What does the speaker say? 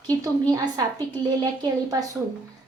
की तुम्ही असा पिकलेल्या केळीपासून.